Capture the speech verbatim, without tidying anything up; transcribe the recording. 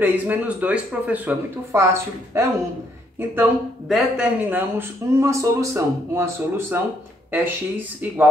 três menos dois, professor, é muito fácil, é um. Então, determinamos uma solução. Uma solução é x igual